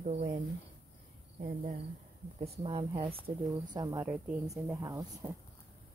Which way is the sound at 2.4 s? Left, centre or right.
Right.